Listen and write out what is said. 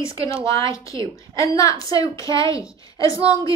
going to like you, and that's okay. As long as